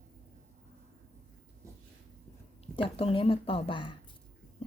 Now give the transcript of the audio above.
จับตรงนี้มาต่อบ่า